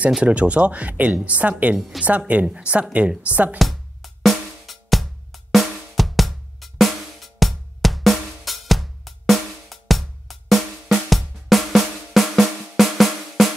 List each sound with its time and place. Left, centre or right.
0.2 s a woman's voice: right
3.5 s music: centre